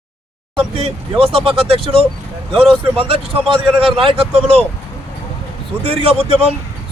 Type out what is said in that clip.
సమితి వ్యవస్థాపక అధ్యక్షులు గౌరవ శ్రీ మందకృష్ణ మాదిగ గారి నాయకత్వంలో సుదీర్ఘ ఉద్యమం.